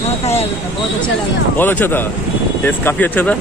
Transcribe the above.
हाँ, खाया बेटा, बहुत अच्छा लगा। बहुत अच्छा था, टेस्ट काफ़ी अच्छा था।